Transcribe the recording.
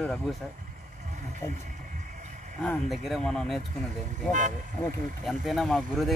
Raghu sir. అతని దగ్గరే మనం నేర్చుకున్నది, ఇంకేం కాదు. ఓకే. ఎంతైనా మా గురువు.